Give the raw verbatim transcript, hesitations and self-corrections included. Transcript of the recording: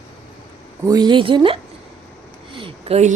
কইলে না কইলে।